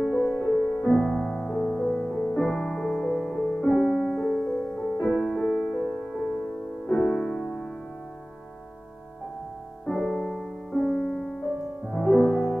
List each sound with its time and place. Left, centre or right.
0.0 s music: centre
0.4 s music: left
1.2 s music: centre
2.2 s music: left
2.7 s music: centre
5.6 s music: centre
6.9 s music: centre
9.8 s music: centre